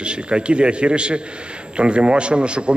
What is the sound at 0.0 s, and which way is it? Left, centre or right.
A man's voice, right.